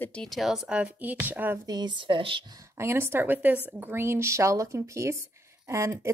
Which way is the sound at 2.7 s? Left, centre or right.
Right.